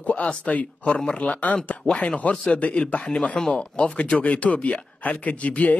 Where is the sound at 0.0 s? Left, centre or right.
Left.